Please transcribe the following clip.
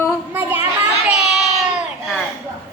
મજામાં. હા.